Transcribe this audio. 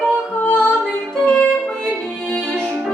Коханий, ти миліш.